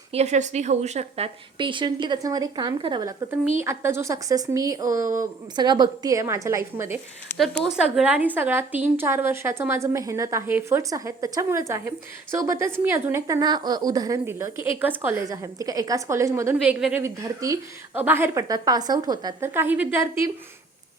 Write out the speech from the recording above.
यशस्वी होऊ शकतात. पेशंटली त्याच्यामध्ये काम करावं लागतं. तर मी आत्ता जो सक्सेस मी सगळा बघते आहे माझ्या लाईफमध्ये, तर तो सगळा आणि सगळा 3-4 वर्षाचं माझं मेहनत आहे, एफर्ट्स आहेत, त्याच्यामुळेच आहे. सोबतच मी अजून एक त्यांना उदाहरण दिलं की एकच कॉलेज आहे, ठीक आहे. एकाच कॉलेजमधून वेगवेगळे विद्यार्थी बाहेर पडतात, पासआउट होतात. तर काही विद्यार्थी